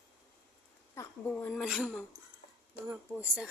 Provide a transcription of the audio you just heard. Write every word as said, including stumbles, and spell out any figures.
Takbuhan man yung mga, mga pusa.